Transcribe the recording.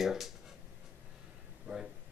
Here. Right.